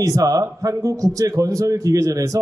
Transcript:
2024 한국국제건설기계전에서.